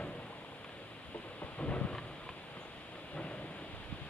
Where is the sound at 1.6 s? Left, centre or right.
Left.